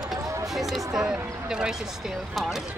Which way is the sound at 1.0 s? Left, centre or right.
Centre.